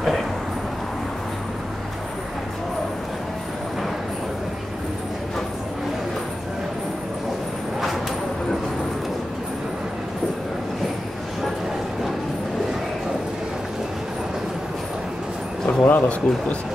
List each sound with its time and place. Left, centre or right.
15.8 s a man's voice: left